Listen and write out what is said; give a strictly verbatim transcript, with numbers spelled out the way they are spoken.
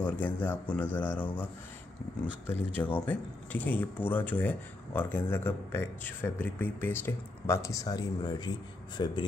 Organza आपको नज़र आ रहा होगा मुख्तलिफ जगहों पे, ठीक है। ये पूरा जो है ऑर्गेन्जा का पैच फैब्रिक पे ही पेस्ट है, बाकी सारी एम्ब्रॉयडरी फैब्रिक।